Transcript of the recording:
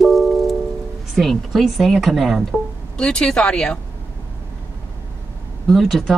Sync. Please say a command. Bluetooth audio. Bluetooth.